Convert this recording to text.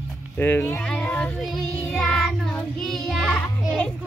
Él nos cuida, nos guía.